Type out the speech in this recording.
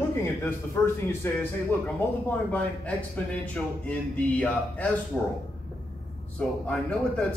Looking at this, the first thing you say is, hey, look, I'm multiplying by an exponential in the S world. So I know what that's